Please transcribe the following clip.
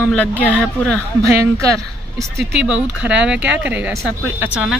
लग गया है पूरा, भयंकर स्थिति बहुत खराब है। क्या करेगा सब कोई अचानक।